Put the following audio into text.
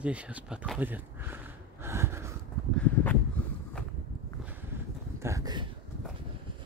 Здесь сейчас подходят. Так.